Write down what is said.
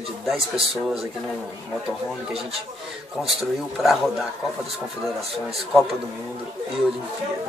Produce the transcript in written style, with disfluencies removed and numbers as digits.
De 10 pessoas aqui no motorhome que a gente construiu para rodar a Copa das Confederações, Copa do Mundo e Olimpíada.